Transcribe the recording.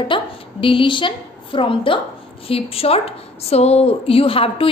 Deletion from the Heapsort. So you have to